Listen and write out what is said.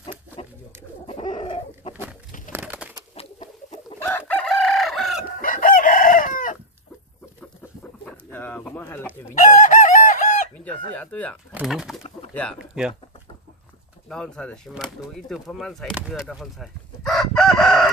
Muab hais los ces viv ncaus xwb yom tub yom. Yog. Dab hau ntxhais tab sis mas tus ib tug phab mab ntxhais ib tug dab hau ntxhais.